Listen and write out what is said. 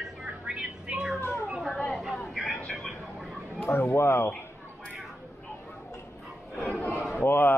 Oh, wow. Wow.